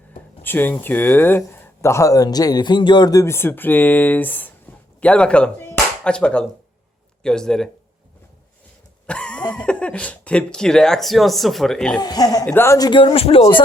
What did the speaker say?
Çünkü daha önce Elif'in gördüğü bir sürpriz. Gel bakalım. Aç bakalım gözleri. Tepki, reaksiyon sıfır Elif. Daha önce görmüş bile olsan.